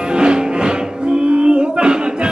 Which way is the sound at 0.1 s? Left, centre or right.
Right.